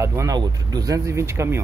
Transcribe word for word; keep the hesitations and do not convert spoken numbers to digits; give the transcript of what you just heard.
De uma na outra, duzentos e vinte caminhões.